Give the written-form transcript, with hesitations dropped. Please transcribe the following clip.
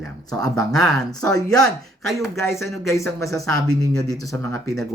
So, abangan. So, yan. Kayo guys, ano guys ang masasabi ninyo dito sa mga pinag